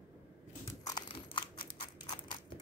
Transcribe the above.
(no speech)